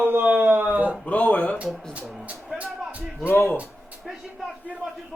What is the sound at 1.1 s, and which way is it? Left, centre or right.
Speech, left.